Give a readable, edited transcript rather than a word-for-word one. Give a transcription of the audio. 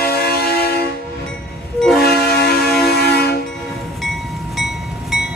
(no speech)